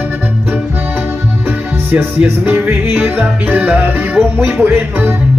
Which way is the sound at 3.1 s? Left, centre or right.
Right.